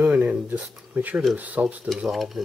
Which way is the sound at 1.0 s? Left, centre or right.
Right.